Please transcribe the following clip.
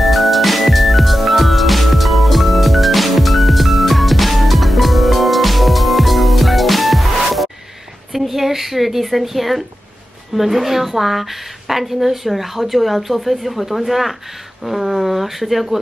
今天是第三天，我们今天滑半天的雪，然后就要坐飞机回东京啦。时间过得。